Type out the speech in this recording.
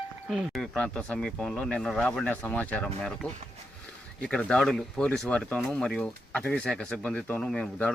ప్రాంతం సమీపంలో నిన్న రాబడిన సమాచారం మేరకు ఇక్కడ దాడులు పోలీసు వారితోనూ మరియు అటవీ శాఖ సిబ్బందితోనూ మేము దాడులు.